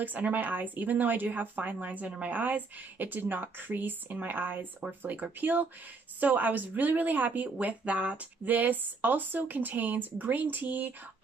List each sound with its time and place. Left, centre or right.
0.0 s speech: right